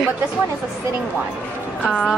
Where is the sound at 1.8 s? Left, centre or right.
Centre.